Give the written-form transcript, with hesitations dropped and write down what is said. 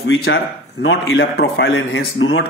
Which are not electrophile and hence do not